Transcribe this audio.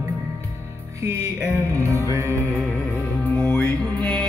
Khi em về ngồi nghe.